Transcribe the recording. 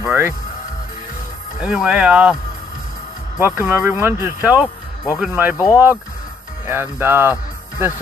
Anyway, welcome everyone to the show. Welcome to my blog. And this